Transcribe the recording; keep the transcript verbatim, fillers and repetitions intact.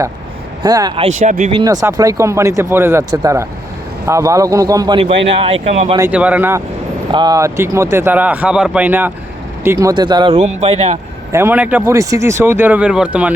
হ্যাঁ, আইসা বিভিন্ন সাপ্লাই কোম্পানিতে পড়ে যাচ্ছে তারা। ভালো কোনো কোম্পানি পায় না, আইকামা বানাইতে পারে না, ঠিক মতে তারা খাবার পায় না, ঠিক মতে তারা রুম পায় না। এমন একটা পরিস্থিতি সৌদি আরবের বর্তমানে।